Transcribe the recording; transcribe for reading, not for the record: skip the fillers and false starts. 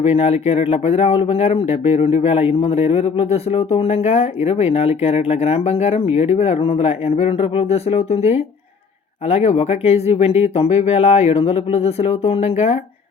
24 క్యారెట్ల 10 గ్రాముల బంగారం 72,820 రూపాయల దశలు అవుతూ ఉండగా, 24 క్యారెట్ల గ్రామ్ బంగారం 7,282 రూపాయల దశలు అవుతుంది. అలాగే 1 కేజీ వెండి 90,700 రూపాయల దశలు అవుతూ ఉండగా,